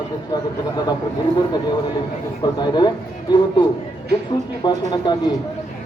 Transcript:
ಅಧ್ಯಕ್ಷರಾಗಿರ್ತಕ್ಕಂಥ doctor Giridhar ಕಜೆ ಅವರಲ್ಲಿ ವಿನಂತಿಸಿಕೊಳ್ತಾ ಇದ್ದೇವೆ. ಈ ಒಂದು ದಿಕ್ಸೂಚಿ ಭಾಷಣಕ್ಕಾಗಿ.